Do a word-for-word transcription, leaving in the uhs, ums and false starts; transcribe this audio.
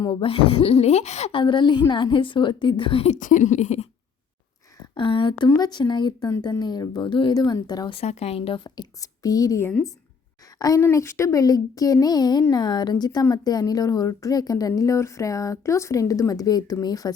ಮೊಬೈಲಲ್ಲಿ. ಅದರಲ್ಲಿ ನಾನೇ ಸೋತಿದ್ದು ಆ್ಯಕ್ಚುಲಿ. ತುಂಬ ಚೆನ್ನಾಗಿತ್ತು ಅಂತಲೇ ಹೇಳ್ಬೋದು. ಇದು ಒಂಥರ ಹೊಸ kind of experience. ಇನ್ನು ನೆಕ್ಸ್ಟು ಬೆಳಿಗ್ಗೆನೇ ರಂಜಿತಾ ಮತ್ತು ಅನಿಲ್ ಅವ್ರು ಹೊರಟರು. ಯಾಕಂದರೆ ಅನಿಲ್ ಅವ್ರ ಫ್ರ ಕ್ಲೋಸ್ ಫ್ರೆಂಡ್ದು ಮದುವೆ ಇತ್ತು ಮೇ ಫಸ್ಟ್.